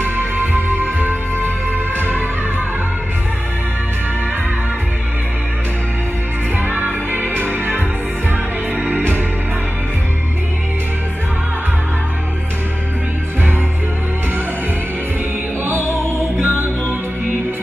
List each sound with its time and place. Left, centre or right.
0.0 s music: right
6.6 s music: right
15.8 s music: left
16.3 s music: right